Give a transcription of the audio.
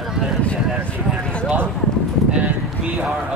The Adaptive Happy Club, and we are.